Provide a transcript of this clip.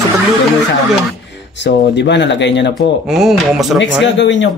Sa pagluto ng itlog, Ganun sa amin. So, di ba nalagay nyo na po. Oo, mukhang masarap nga yun. Next gagawin nyo,